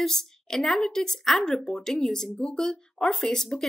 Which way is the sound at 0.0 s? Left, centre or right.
Centre.